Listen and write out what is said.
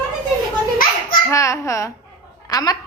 হ্যাঁ হ্যাঁ, আমার।